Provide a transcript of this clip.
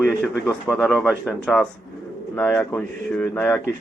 Się wygospodarować ten czas na jakieś.